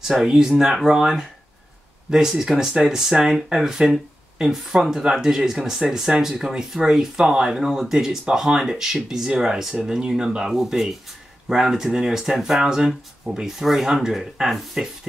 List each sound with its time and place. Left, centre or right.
0.2 s speech: centre